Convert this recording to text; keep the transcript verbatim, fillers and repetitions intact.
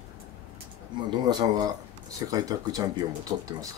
まあ、野村さんは世界タッグチャンピオンも取ってます。